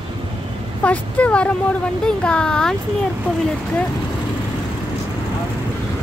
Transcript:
First வரும்போது வந்து இங்கே ஆஞ்சநேயர் கோவில் இருக்குது.